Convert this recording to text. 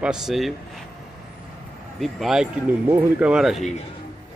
Passeio de bike no Morro do Camaragibe.